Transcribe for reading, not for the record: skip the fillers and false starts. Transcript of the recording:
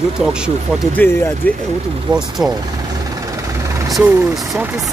Edo Talk Show. For today, I dey Evbuotubu bus stop. So something.